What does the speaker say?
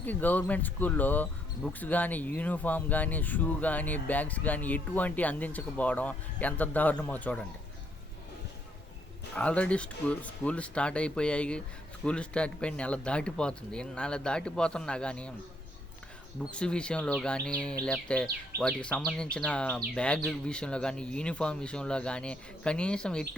Government స్కూల్లో books కానీ, uniform కానీ, షూ కానీ, బ్యాగ్స్ కానీ ఎటువంటి అందించకపోవడం ఎంత దారుణమో చూడండి. Already school start అయిపోయాయి. స్కూల్ స్టార్ట్ అయిపోయి నెల దాటిపోతుంది. నెల దాటిపోతున్నా కానీ బుక్స్ విషయంలో కానీ, లేకపోతే వాటికి సంబంధించిన బ్యాగ్ విషయంలో కానీ, యూనిఫామ్ విషయంలో కానీ కనీసం.